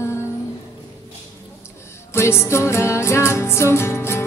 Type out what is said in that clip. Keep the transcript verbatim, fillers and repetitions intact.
Questo ragazzo.